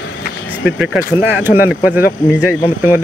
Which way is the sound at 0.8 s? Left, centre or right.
Centre.